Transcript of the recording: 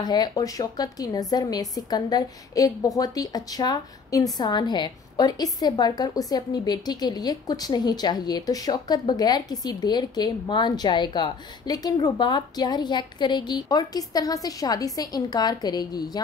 है और शौकत की नज़र में सिकंदर एक बहुत ही अच्छा इंसान है और इससे बढ़कर उसे अपनी बेटी के लिए कुछ नहीं चाहिए। तो शौकत बगैर किसी देर के मान जाएगा। लेकिन रुबाब क्या रिएक्ट करेगी और किस तरह से शादी से इनकार करेगी? या।